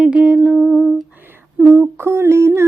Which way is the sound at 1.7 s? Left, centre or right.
Right.